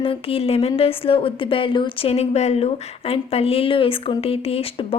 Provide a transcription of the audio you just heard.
మనకి లెమన్ రైస్లో ఉద్దిబ్యాళ్ళు, శనగబ్యాళ్ళు అండ్ పల్లీలు వేసుకుంటే టేస్ట్.